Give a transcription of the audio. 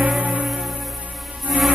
(no speech)